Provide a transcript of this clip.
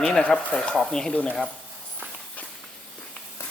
นี้นะครับ ใส่ขอบนี้ให้ดูหน่อยครับ